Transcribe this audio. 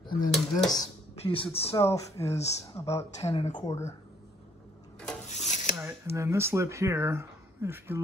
And then this piece itself is about 10 1/4. All right, and then this lip here, if you